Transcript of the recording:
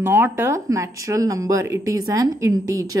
Not a natural number, it is an integer.